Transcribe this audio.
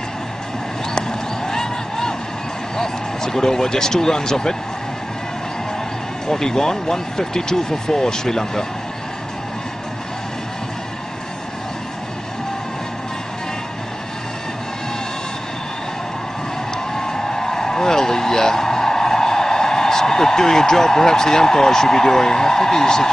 That's a good over, just 2 runs of it. 40 gone, 152 for 4, Sri Lanka. Well, the skipper doing a job perhaps the umpire should be doing. I think he's